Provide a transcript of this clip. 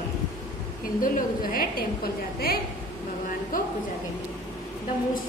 Hindu लोग जो है टेम्पल जाते हैं भगवान को पूजा के लिए। The.